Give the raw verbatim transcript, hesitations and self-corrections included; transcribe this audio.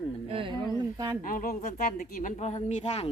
เออลงน้ำสั้น เอาลงสั้นๆตะกี้มันเพราะมันมีทาง